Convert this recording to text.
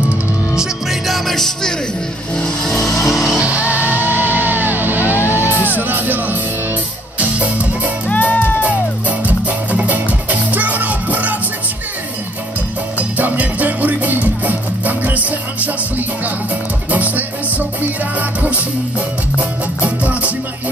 Že prej dáme 4. To se dá dělat. To je ono pracečky. Tam někde u rybníka, tam, kde se Anča slíká, roste vysoký rákoší. Pytláci mají.